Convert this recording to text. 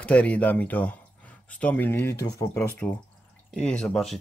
Bakterii, da mi to 100 ml po prostu i zobaczyć.